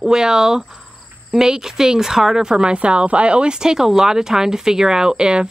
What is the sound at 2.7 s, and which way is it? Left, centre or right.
A woman's voice, right.